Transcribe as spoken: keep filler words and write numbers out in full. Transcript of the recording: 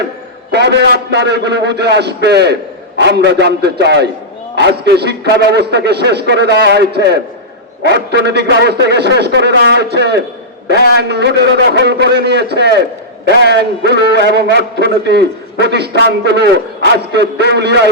কবে আপনার এগুলো বুঝে আসবে? আমরা জানতে চাই। আজকে শিক্ষা ব্যবস্থাকে শেষ করে দেওয়া হয়েছে, অর্থনৈতিক ব্যবস্থাকে শেষ করে দেওয়া হয়েছে, ব্যাংক লুটেরা দখল করে নিয়েছে। ব্যাংকগুলো এবং অর্থনৈতিক প্রতিষ্ঠানগুলো আজকে দেউলিয়া।